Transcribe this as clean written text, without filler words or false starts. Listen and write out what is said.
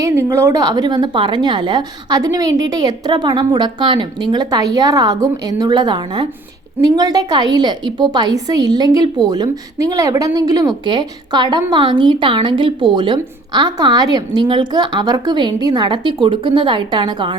നിങ്ങളോട് അവർ വന്ന് പറഞ്ഞാൽ അതിന് വേണ്ടിയിട്ട് എത്ര പണം മുടക്കാനും നിങ്ങൾ തയ്യാറാകും എന്നുള്ളതാണ്. നിങ്ങളുടെ കയ്യിൽ ഇപ്പോൾ പൈസ ഇല്ലെങ്കിൽ പോലും നിങ്ങൾ എവിടെന്നെങ്കിലുമൊക്കെ കടം വാങ്ങിയിട്ടാണെങ്കിൽ പോലും ആ കാര്യം നിങ്ങൾക്ക് അവർക്ക് വേണ്ടി നടത്തി കൊടുക്കുന്നതായിട്ടാണ് കാണുന്നത്.